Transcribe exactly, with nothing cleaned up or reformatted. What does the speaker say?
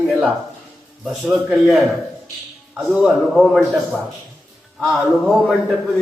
ನೆಲ ಬಸವ ಕಲ್ಯಾಣ, ಅದು ಅನುಭವ ಮಂಟಪ. ಆ ಅನುಭವ ಮಂಟಪದ.